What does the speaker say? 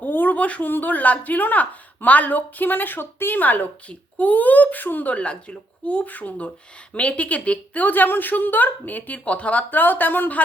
অপূর্ব সুন্দর লাগছিল না? মা লক্ষ্মী মানে সত্যিই মা লক্ষ্মী, খুব সুন্দর লাগছিল, খুব সুন্দর। মেয়েটিকে দেখতেও যেমন সুন্দর, মেয়েটির কথাবার্তাও তেমন ভালো।